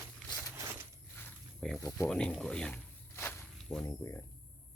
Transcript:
Kaya kukunin ko yan. Kukunin ko yan.